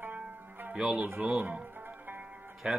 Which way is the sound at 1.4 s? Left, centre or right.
Right.